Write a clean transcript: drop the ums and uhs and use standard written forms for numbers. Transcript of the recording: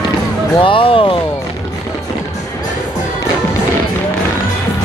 Wow.